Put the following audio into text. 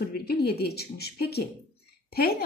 0,7'ye çıkmış. Peki P ne